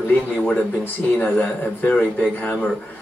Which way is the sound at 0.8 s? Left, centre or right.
Left.